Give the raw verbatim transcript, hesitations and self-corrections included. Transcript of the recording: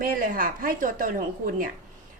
มษเลยค่ะไพ่ตัวตนของคุณเนี่ย